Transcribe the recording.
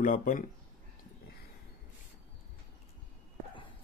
आपण.